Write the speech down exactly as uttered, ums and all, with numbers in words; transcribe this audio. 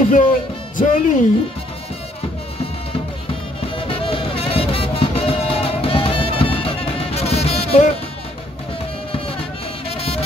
Joli.